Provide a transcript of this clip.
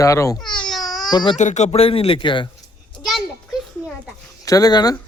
जा रहा हूँ, पर मैं तेरे कपड़े नहीं लेके आया। जान दे, कुछ नहीं होता। चलेगा ना?